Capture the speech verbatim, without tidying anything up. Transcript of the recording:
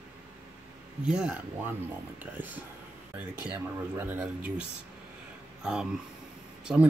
Yeah, one moment, guys. Sorry, the camera was running out of juice. Um, so I'm gonna